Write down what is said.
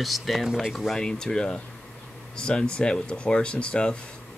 Just them like riding through the sunset with the horse and stuff.